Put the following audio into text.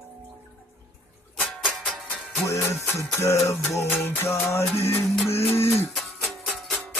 With the devil guiding me.